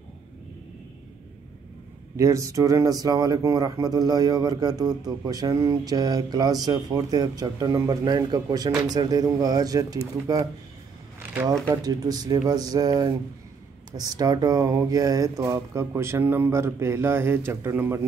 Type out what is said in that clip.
Dear student, अस्सलाम वालेकुम रहमतुल्लाहि व बरकातुहू। तो question class fourth है, चैप्टर नंबर 9 का क्वेश्चन आंसर दे दूंगा आज T2 का। तो आपका T2 syllabus start हो गया है। तो आपका क्वेश्चन नंबर पहला है चैप्टर नंबर।